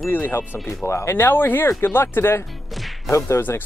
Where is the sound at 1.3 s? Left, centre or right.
Left.